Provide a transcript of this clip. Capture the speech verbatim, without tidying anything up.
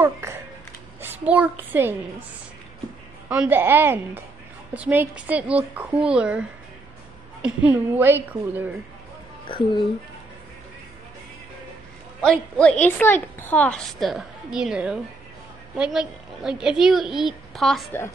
Spork things on the end, which makes it look cooler. Way cooler. Cool. Like, like it's like pasta, you know. Like, like, like if you eat pasta.